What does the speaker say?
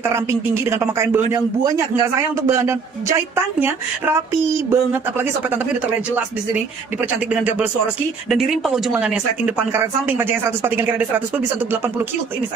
Ramping tinggi dengan pemakaian bahan yang banyak, nggak sayang untuk bahan dan jahitannya rapi banget, apalagi sopetan tapi udah terlihat jelas di sini, dipercantik dengan double Swarovski dan dirimpel ujung lengannya, sleting depan karet samping, panjangnya 143 kira 100 pun bisa untuk 80 kilo ini.